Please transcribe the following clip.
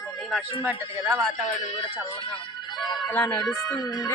వర్షం పడ్డది కదా, వాతావరణం కూడా చల్లగా ఉంది. ఇలా నడుస్తూ ఉండే.